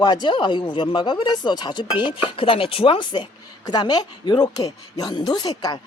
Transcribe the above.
하죠. 아이고, 우리 엄마가 그랬어. 자주빛. 그 다음에 주황색. 그 다음에 요렇게 연두 색깔.